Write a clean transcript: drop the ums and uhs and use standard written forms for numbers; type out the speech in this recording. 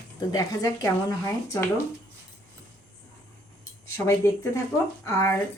তো দেখা যাক কেমন হয়, চলো সবাই দেখতে থাকো। আর